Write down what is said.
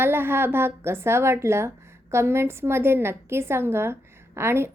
मला हा भाग कसा वाटला कमेंट्समध्ये नक्की सांगा आणि.